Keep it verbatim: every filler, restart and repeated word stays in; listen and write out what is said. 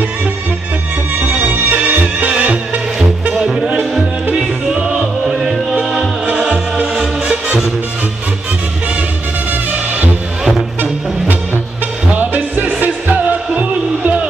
Agranda mi soledad. A veces estaba a punto.